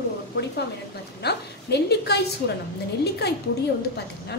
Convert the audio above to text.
ஒரு பொடி ஃபார்ம் என்னென்னு பார்த்தீங்கன்னா நெல்லிக்காய் சூரணம். இந்த நெல்லிக்காய் பொடியை வந்து பார்த்தீங்கன்னா